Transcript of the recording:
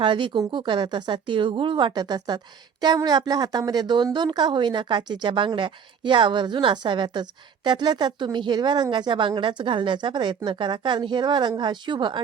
हळदी कुंकू करत असतात, तिळगुळ वाटत असतात. त्यामुळे आपल्या हातामध्ये दोन दोन का होईना काचेच्या बांगड्या या आवर्जून असाव्यातच. त्यातल्या त्यात तुम्ही हिरव्या रंगाच्या बांगड्याच घालण्याचा प्रयत्न करा, कारण हिरवा रंग हा शुभ.